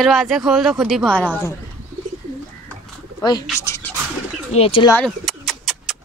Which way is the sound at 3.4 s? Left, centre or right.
Centre.